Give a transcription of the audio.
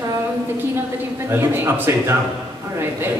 From the keynote that you've been I looked giving. upside down. All right then.